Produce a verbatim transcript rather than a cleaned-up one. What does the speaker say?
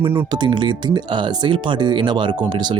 மின் உற்பத்தி நிலையத்தின் அஹ், செயல்பாடு என்னவா இருக்கும் அப்படின்னு சொல்லி.